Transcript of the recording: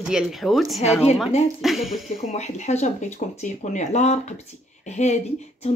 ديال الحوت. هذه البنات الا قلت لكم واحد الحاجة بغيتكم تيقوني على رقبتي، هذه.